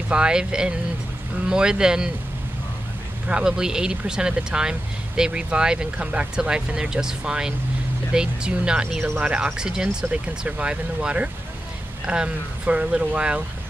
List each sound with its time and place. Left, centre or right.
0.1 s speech: centre
3.3 s speech: centre